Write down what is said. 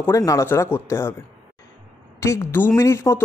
করে নাড়াচাড়া করতে হবে। ঠিক 2 মিনিট মতো।